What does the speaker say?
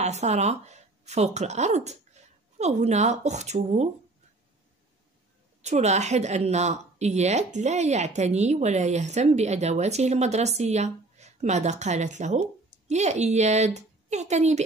بعثرة فوق الأرض. وهنا أخته تلاحظ أن إياد لا يعتني ولا يهتم بأدواته المدرسية. ماذا قالت له؟ يا إياد، اعتني.